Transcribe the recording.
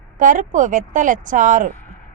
கருப்பு வெத்தலைச்சாறு.